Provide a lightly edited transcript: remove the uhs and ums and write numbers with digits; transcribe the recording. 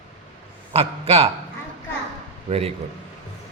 అక్క. Very good.